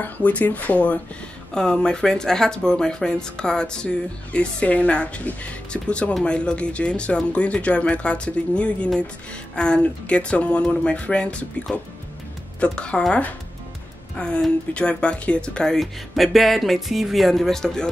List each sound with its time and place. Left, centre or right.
0.0 s speech: centre
12.5 s speech: centre